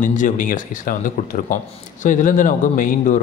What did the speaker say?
Inch அப்படிங்கிற சைஸில் வந்து கொடுத்துருக்கோம். ஸோ இதுலேருந்து நமக்கு மெயின் டோர்.